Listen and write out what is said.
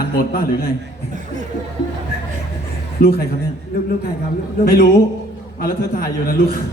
หมดป่ะหรือไง ลูกใครครับเนี่ย ลูกใครครับลูก ไม่รู้เอาแล้วเธอถ่ายอยู่นะลูก